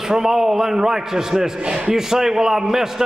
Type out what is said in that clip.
From all unrighteousness. You say, well, I messed